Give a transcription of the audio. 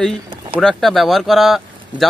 এই প্রোডাক্টটা ব্যবহার করা।